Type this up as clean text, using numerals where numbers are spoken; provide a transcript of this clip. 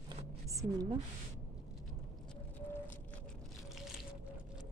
بسم الله.